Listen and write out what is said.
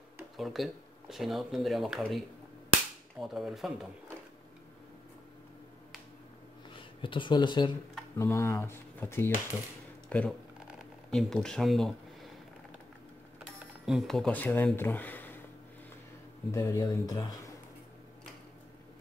Porque si no tendríamos que abrir otra vez el Phantom. Esto suele ser lo más fastidioso, pero impulsando un poco hacia adentro debería de entrar.